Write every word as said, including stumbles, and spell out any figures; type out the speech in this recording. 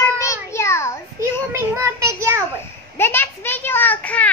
Videos. We will make more videos. The next video I'll come.